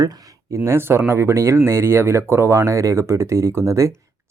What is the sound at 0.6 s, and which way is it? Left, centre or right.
Speech, right.